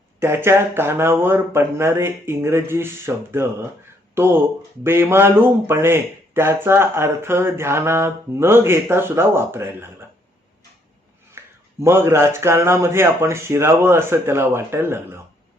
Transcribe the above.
त्याच्या कानावर पडणारे इंग्रजी शब्द तो बेमालूमपणे त्याचा अर्थ ध्यानात न घेता सुद्धा वापरायला लागला. मग राजकारणामध्ये आपण शिरावं असं त्याला वाटायला लागलं.